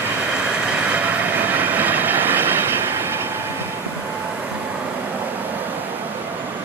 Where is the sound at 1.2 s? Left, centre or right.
Right.